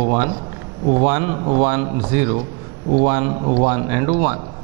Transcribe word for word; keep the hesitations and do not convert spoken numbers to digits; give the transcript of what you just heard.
one, one, one, zero, one, one and one.